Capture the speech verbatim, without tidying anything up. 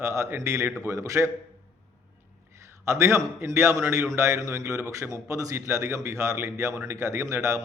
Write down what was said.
N D എയിലേക്ക് പോയത്. പക്ഷേ അദ്ദേഹം ഇന്ത്യ മുന്നണിയിൽ ഉണ്ടായിരുന്നുവെങ്കിൽ ഒരു പക്ഷേ മുപ്പത് സീറ്റിലധികം ബീഹാറിൽ ഇന്ത്യ മുന്നണിക്ക് അധികം നേടാൻ.